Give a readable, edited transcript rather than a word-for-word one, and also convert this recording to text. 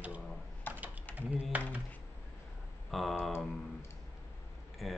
Meeting.